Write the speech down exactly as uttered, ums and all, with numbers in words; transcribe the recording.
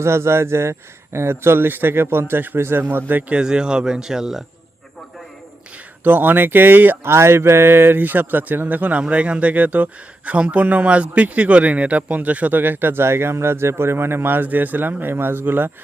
বোঝা যায় যে চল্লিশ থেকে পঞ্চাশ পিসের মধ্যে কেজি হবে ইনশাল্লাহ। তো অনেকেই আয় ব্যয়ের হিসাব চাচ্ছিলেন। দেখুন, আমরা এখান থেকে তো সম্পূর্ণ মাছ বিক্রি করিনি, এটা পঞ্চাশ শতক একটা জায়গা, আমরা যে পরিমাণে মাছ দিয়েছিলাম এই মাছগুলা।